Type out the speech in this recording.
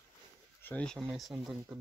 Și aici mai sunt încă.